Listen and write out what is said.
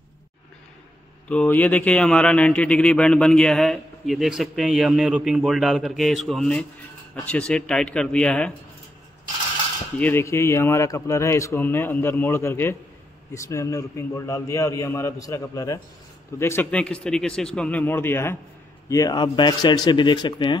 तो ये देखिए हमारा 90 डिग्री बैंड बन गया है। ये देख सकते हैं, ये हमने रूपिंग बोल्ट डाल करके इसको हमने अच्छे से टाइट कर दिया है। ये देखिए ये हमारा कपलर है, इसको हमने अंदर मोड़ करके इसमें हमने रूपिंग बोल्ट डाल दिया और ये हमारा दूसरा कपलर है। तो देख सकते हैं किस तरीके से इसको हमने मोड़ दिया है। ये आप बैक साइड से भी देख सकते हैं।